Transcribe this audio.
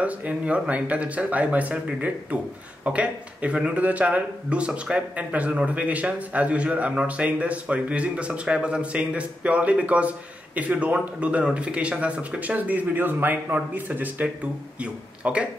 In your 9 10 itself. I myself did it too. Okay, if you're new to the channel, do subscribe and press the notifications. As usual, I'm not saying this for increasing the subscribers. I'm saying this purely because if you don't do the notifications and subscriptions, these videos might not be suggested to you. Okay.